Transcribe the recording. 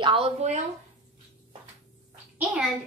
Olive oil. And